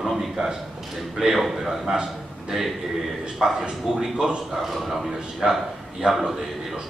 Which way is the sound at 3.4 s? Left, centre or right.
Centre.